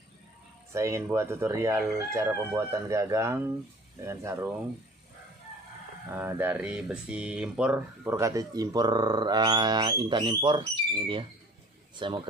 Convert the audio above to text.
Saya ingin buat tutorial cara pembuatan gagang dengan sarung dari besi impor, intan impor. Ini dia. Saya mau.